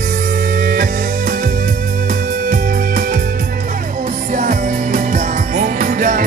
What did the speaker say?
Usia kita muda.